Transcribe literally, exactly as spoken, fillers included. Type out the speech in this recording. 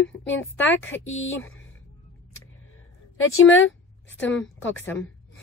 Więc tak i lecimy z tym koksem.